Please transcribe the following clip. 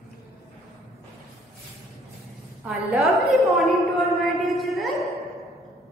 A lovely morning to all my dear children.